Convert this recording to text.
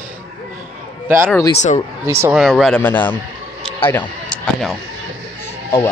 That or Lisa Rinna Red M&M. I know. I know. Oh well.